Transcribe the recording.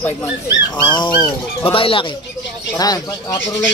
5 months. Oh. Babae, laki. Ah. Puro.